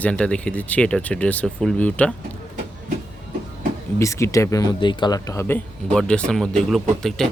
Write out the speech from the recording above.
ডিজাইনটা দেখিয়ে দিচ্ছি। এটা হচ্ছে ড্রেসের ফুল ভিউটা, বিস্কিট টাইপের মধ্যে এই কালারটা হবে, গর্জিয়াসের মধ্যে। এগুলো প্রত্যেকটাই।